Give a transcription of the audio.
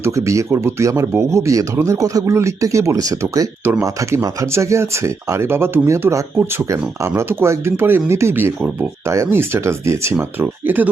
তোকে বিয়ে করব, তুই আমার বউ হবি, এ ধরনের কথাগুলো লিখতে কে বলেছে তোকে? তোর মাথা কি মাথার জায়গায় আছে? আরে বাবা, তুমি এত রাগ করছো কেন? আমরা তো কয়েকদিন পরে এমনিতেই বিয়ে করব, তাই আমি স্ট্যাটাস দিয়েছি মাত্র। এতে।